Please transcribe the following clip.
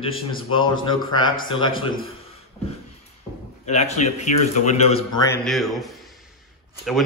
Condition as well, there's no cracks. It actually appears the window is brand new. The window